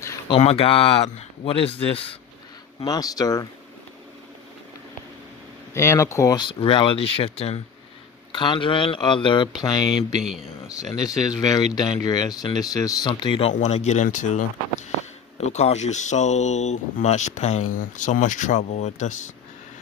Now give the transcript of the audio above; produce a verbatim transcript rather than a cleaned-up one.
Oh my God, what is this monster? And of course, reality shifting, conjuring other plane beings. And this is very dangerous, and this is something you don't want to get into. It will cause you so much pain, so much trouble. It does.